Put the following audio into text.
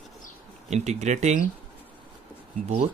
Integrating both.